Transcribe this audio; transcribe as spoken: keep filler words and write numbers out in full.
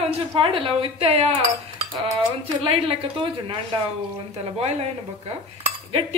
ಒಂಚೂರು ಪಾಡಲ್ಲ ಅವು ಇತ್ತಯ ಒಂಚೂರು ಲೈಟ್ ಲೆಕ್ಕ ತೋಜುಂಡು ಅಂಡ ಅವು ಒಂತೆಲ್ಲ ಬಾಯ್ಲ್ ಆಯ್ನ ಬೊಕ್ಕ ಗಟ್ಟಿ.